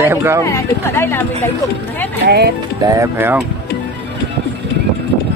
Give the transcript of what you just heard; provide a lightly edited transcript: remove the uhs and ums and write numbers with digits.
Đẹp không? Đứng ở đây là mình lấy chụp hết này. Đẹp. Đẹp phải không?